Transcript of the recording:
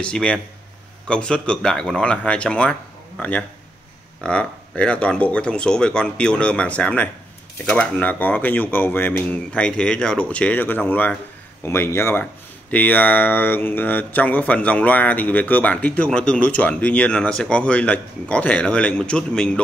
Decibel. Công suất cực đại của nó là 200W bạn nhé. Đó, đấy là toàn bộ cái thông số về con Pioneer màng xám này. Để các bạn có cái nhu cầu về mình thay thế cho độ chế cho cái dòng loa của mình nhé các bạn. Thì trong cái phần dòng loa thì về cơ bản kích thước nó tương đối chuẩn, tuy nhiên là nó sẽ có hơi lệch, có thể là hơi lệch một chút, mình độ.